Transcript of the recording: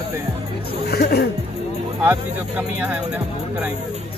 हैं। आपकी जो कमियां हैं उन्हें हम दूर कराएंगे।